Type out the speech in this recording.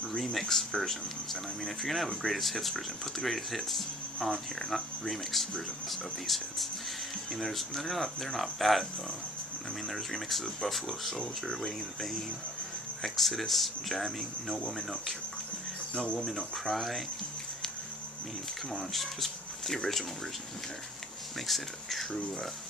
Remix versions, and I mean, if you're gonna have a greatest hits version, put the greatest hits on here, not remix versions of these hits. I mean, they're not bad though. I mean, there's remixes of Buffalo Soldier, Waiting in Vain, Exodus, Jamming, No Woman No Cry. I mean, come on, just put the original versions in there. Makes it a true.